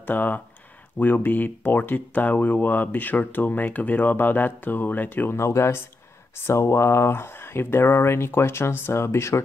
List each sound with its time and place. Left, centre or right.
0.0 s speech: left
5.3 s speech: left